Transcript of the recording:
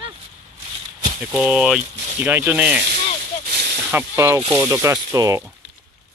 で、こう、意外とね、葉っぱをこうどかすと、